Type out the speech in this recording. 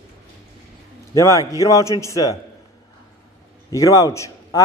Demak, 23-chisi. 23.